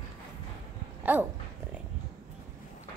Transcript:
Oh.